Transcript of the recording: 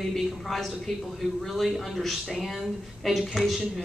Be comprised of people who really understand education, who